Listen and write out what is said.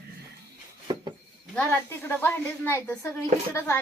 घरात तिकडं भांडीच नाही तर सगळी इकडंच.